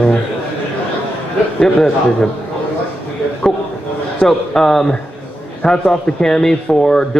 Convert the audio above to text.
Yep, that's it. Cool. So, hats off to Cami for doing.